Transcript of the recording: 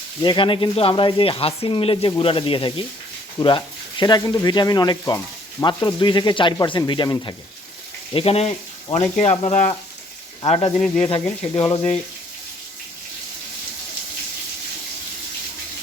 যে এখানে কিন্তু আমরা এই যে হাসিং মিলের যে গুঁড়াটা দিয়ে থাকি কুড়া, সেটা কিন্তু ভিটামিন অনেক কম, মাত্র 2 থেকে 4% ভিটামিন থাকে। এখানে অনেকে আপনারা আর একটা জিনিস দিয়ে থাকেন, সেটি হলো যে